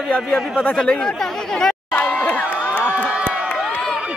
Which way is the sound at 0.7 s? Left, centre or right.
Centre.